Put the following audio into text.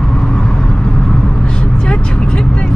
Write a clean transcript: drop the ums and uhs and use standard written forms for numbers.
社長絶対。